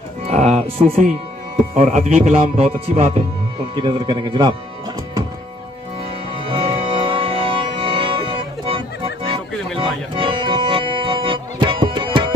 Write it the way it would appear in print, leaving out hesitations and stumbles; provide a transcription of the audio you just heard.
सूफी और अदबी कलाम बहुत अच्छी बात है, उनकी नजर करेंगे जनाब।